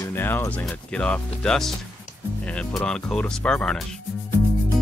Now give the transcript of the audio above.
Do now is I'm going to get off the dust and put on a coat of spar varnish.